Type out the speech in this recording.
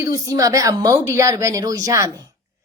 သူဆီမှာပဲ အမုန်းတရားတွေပဲ နင်တို့ရမယ်။